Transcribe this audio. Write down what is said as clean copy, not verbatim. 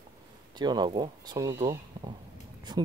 뛰어나고 성능도 충분히.